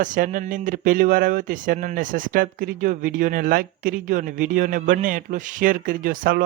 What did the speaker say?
ચેનલની અંદર પહેલી વાર આવ્યો તે ચેનલને સબસ્ક્રાઈબ કરી દો, વિડીયોને લાઇક કરી દો અને વિડીયોને બને એટલો શેર કરી દો. ચાલો.